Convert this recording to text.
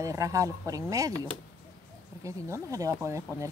De rajarlos por en medio, porque si no, no se le va a poder poner.